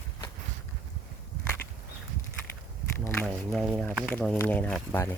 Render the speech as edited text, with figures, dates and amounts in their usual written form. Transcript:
หน่อไม้ใหญ่นะครับ มีแต่หน่อใหญ่ๆ นะครับ บาดนี้